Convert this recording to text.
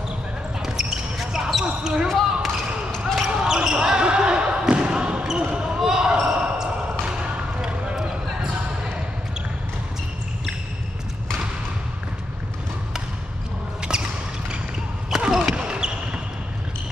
打不死是吧？